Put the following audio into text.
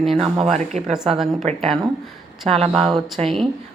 నేను అమ్మవారికి ప్రసాదంగా పెట్టాను. చాలా బాగా వచ్చాయి.